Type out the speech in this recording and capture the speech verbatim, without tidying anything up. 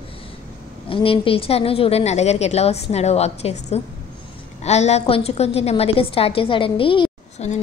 నేను పిలిచాను, చూడండి నా దగ్గరికి ఎట్లా వస్తున్నాడో వాక్ చేస్తూ. అలా కొంచెం కొంచెం నెమ్మదిగా స్టార్ట్ చేశాడండి. సో నేను.